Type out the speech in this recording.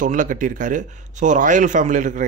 கட்டியிருக்காரு. So Royal ஃபேமிலியில் இருக்கிற